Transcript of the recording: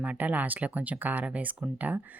లాస్ట్లో కొంచెం కారం వేసుకుంటా.